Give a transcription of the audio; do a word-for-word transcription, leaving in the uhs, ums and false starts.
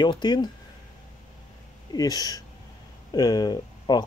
Biotin, és a.